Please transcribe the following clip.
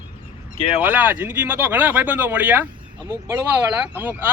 કે વાલા, જિંદગીમાં તો ઘણા ભાઈબંધો મળ્યા. અમુક બળવા વાળા, અમુક.